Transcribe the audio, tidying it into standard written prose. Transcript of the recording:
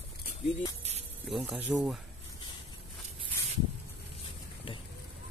Đi đi. Được con cá rô à. Đây.